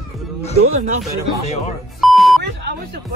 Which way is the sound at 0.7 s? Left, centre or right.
Right.